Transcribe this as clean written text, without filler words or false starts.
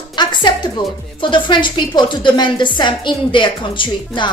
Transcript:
Acceptable for the French people to demand the same in their country. No.